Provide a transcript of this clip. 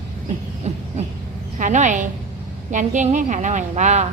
ขาหน่อย ยันเก่งให้ขาหน่อยบ่